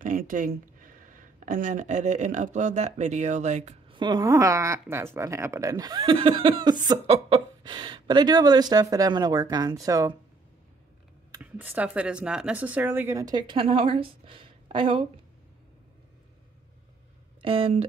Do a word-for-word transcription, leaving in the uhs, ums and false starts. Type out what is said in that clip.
painting and then edit and upload that video. Like, that's not happening. So, but I do have other stuff that I'm gonna work on. So stuff that is not necessarily gonna take ten hours, I hope. And